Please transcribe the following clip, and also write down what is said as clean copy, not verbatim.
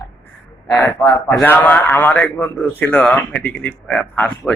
আমার এক বন্ধু ছিল মেডিকেলি ফার্স্ট।